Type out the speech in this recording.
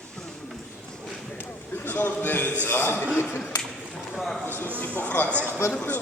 49 за. І по фракціях.